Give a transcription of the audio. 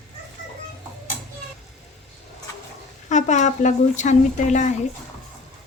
हा पहा, आपला गूळ छान वितळला आहे.